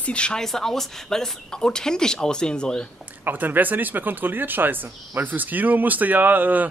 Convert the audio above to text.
Sieht scheiße aus, weil es authentisch aussehen soll. Aber dann wär's ja nicht mehr kontrolliert scheiße. Weil fürs Kino musst du ja